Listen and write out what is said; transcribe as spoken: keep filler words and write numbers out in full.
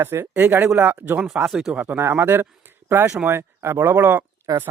আছে, এই গাড়িগুলা যখন ফাস্ট হইতে পারতো না। আমাদের প্রায় সময় বড় বড়।